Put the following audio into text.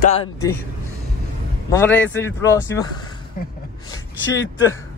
Tanti. Non vorrei essere il prossimo. Cheat.